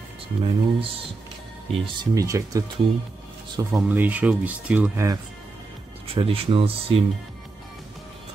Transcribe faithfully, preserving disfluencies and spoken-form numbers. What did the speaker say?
Some manuals, the SIM ejector tool. So for Malaysia, we still have the traditional SIM.